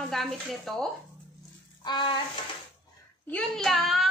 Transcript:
Gamit nito. At yun lang.